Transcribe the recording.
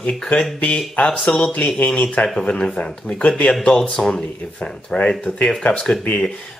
It could be absolutely any type of an event. It could be adults only event, right? The Three of Cups could be